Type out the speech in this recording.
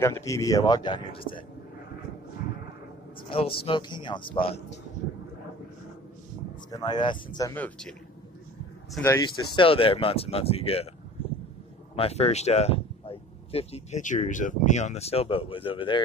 Come to PB, I walk down here just to, it's my little smoke hangout spot. It's been like that since I moved here. Since I used to sail there months and months ago. My first like 50 pictures of me on the sailboat was over there.